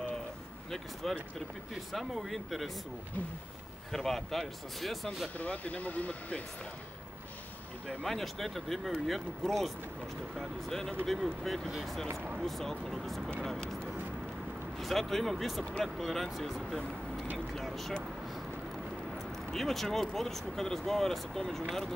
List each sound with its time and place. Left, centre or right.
1.0 s speech: centre
3.9 s speech: centre
5.4 s speech: left
8.0 s speech: centre
14.8 s speech: centre
19.1 s a sound: centre
20.2 s speech: centre